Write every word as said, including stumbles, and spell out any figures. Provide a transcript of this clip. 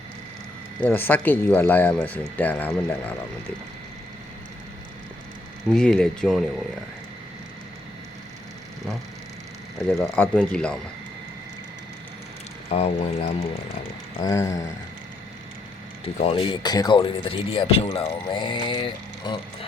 အဲ့တော့ circuit ကြီးကလာရမယ်ဆိုရင်တန်လားမတန်လားတော့မသိဘူး။မီးတွေလည်းကျွမ်းနေပုံရတယ်နော်အဲကြတော့အသွင်းကြည့်လောက်မှာအာဝင်လားမဝင်လားပေါ့။အာဒီကောင်လေးခဲကောက်လေးတွေသတိတရဖြုတ်လာအောင်မယ်ဟုတ်။